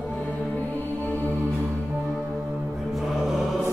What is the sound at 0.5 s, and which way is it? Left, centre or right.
Music, left.